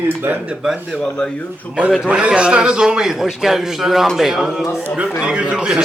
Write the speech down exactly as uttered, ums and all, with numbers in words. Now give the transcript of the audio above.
Ben de ben de vallahi yiyorum. Çok Evet, hoş geldiniz. Maya üç tane dolma yedi. Hoş geldiniz Duran Bey. Löp diye götürdü.